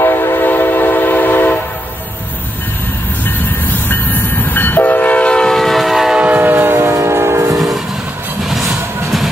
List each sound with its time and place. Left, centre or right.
0.0 s train: left
3.9 s train: left; by 6.1 s centre
6.1 s train: right
6.4 s train: right
6.9 s train: right
7.5 s train: centre